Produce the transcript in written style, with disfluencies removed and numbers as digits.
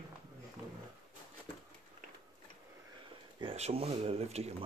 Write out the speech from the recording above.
Yeah, someone that lived here.